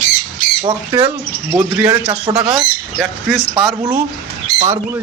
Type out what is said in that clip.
Cocktail বদ্রি আছে 400 টাকা এক পিস। পার ব্লু।